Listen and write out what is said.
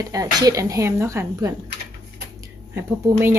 Cheese and ham เนาะค่ะเพื่อน ให้พ่อปู่แม่